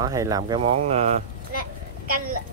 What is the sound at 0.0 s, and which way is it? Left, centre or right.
Speech, centre.